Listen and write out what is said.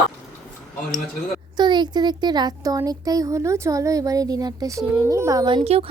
তো দেখতে দেখতে রাত তো অনেকটাই হলো, চলো এবারে ডিনারটা সেরে নিই। বাবানকেও।